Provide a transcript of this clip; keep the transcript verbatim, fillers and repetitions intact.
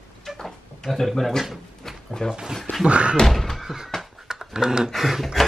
Jeg tør ikke mer, jeg går. Ok da.